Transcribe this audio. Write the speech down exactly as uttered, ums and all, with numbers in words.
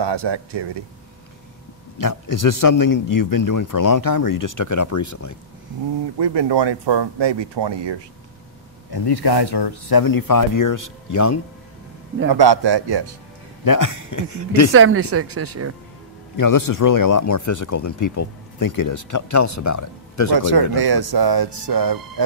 Activity. Now, is this something you've been doing for a long time, or you just took it up recently? Mm, We've been doing it for maybe twenty years. And these guys are seventy-five years young? Yeah. About that, yes. Now, He's seventy-six this year. You know, this is really a lot more physical than people think it is. Tell, tell us about it. Physically. Well, it certainly is. Uh, it's uh,